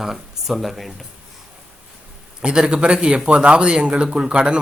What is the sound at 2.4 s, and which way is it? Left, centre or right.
A man's voice, right.